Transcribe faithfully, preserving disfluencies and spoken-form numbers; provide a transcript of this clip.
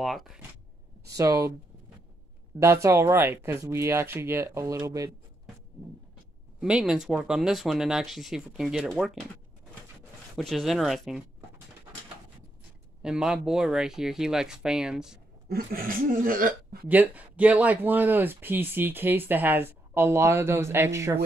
Block. So that's all right, because we actually get a little bit maintenance work on this one and actually see if we can get it working, which is interesting. And my boy right here, he likes fans. Get, get like one of those P C case that has a lot of those extra